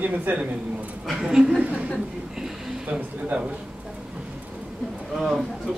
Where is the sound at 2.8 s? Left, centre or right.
Right.